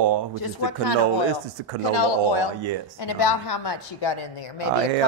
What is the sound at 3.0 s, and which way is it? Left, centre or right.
A woman's voice, left.